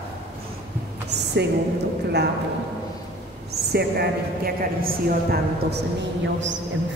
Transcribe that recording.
Segundo clavo, que acarició a tantos niños.